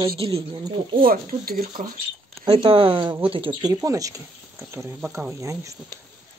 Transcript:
Отделение. Ну, тут... О, тут дырка. Это вот эти вот перепоночки, которые боковые, они что-то.